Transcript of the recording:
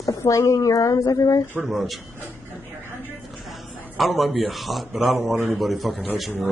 Flanging your arms everywhere? Pretty much. I don't mind being hot, but I don't want anybody fucking touching me.